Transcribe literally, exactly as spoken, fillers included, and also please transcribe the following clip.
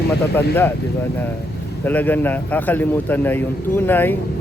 Matatanda, di ba, na talagang nakakalimutan na yung tunay.